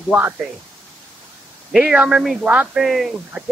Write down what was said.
Guate. Dígame, mi guate, aquí.